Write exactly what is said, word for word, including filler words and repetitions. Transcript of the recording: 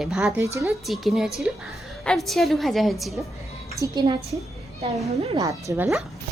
ভাত হয়েছিল, চিকেন হয়েছিল আর উচ্ছে আলু ভাজা হয়েছিল। চিকেন আছে, তাই হলো রাত্রেবেলা।